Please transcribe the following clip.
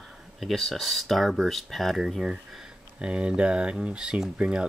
I guess a starburst pattern here. And you can see bring out